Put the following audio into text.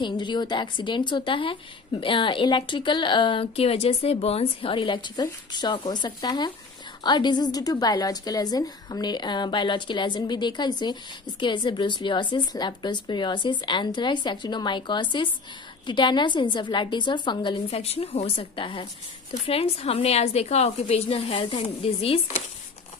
Injury होता है, accidents होता है, इलेक्ट्रिकल की वजह से बर्न्स और इलेक्ट्रिकल शॉक हो सकता है। और disease due to biological agent, हमने बायोलॉजिकल एजेंट भी देखा, इसमें इसकी वजह से brucellosis, leptospirosis, anthrax, actinomycosis, tetanus, encephalitis और फंगल इन्फेक्शन हो सकता है। तो फ्रेंड्स, हमने आज देखा occupational health and disease.